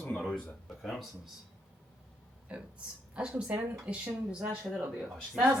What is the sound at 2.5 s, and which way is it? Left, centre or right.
Speech, centre.